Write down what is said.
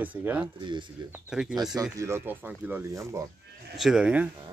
Вес iga. Tirik вес iga. Tirik вес iga. 80 kilo, 90 kiloligi ham bor. Ichida, ya?